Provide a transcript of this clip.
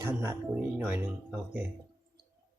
ถนัดกว่านี้อีกหน่อยหนึ่งโอเค